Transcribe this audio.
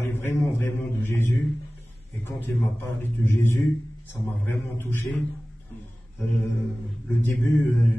Vraiment, vraiment de Jésus. Et quand il m'a parlé de Jésus, ça m'a vraiment touché. Le début,